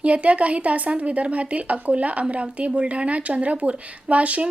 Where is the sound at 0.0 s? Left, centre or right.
Right.